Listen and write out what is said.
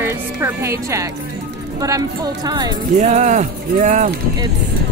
Per paycheck, but I'm full time. Yeah. It's.